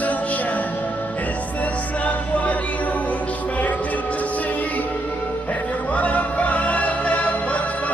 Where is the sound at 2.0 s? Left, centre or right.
Left.